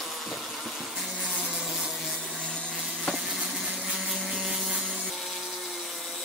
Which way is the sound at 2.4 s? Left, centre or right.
Left.